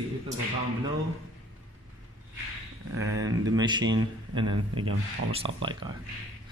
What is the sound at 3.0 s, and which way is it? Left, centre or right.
A man's voice, centre.